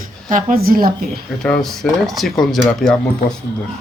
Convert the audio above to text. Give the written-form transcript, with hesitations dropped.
তারপর জিলাপি। এটা হচ্ছে চিকন জিলাপি, আম্মুর পছন্দের।